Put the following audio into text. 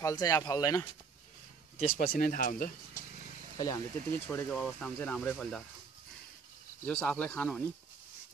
फल्छ या फल्दैन त्यसपछि नै थाहा हुन्छ। अहिले हामीले त्यतिकै छोडेको अवस्थामा चाहिँ राम्रै फलिरहेको छ। जस आफूलाई खानु हो नि।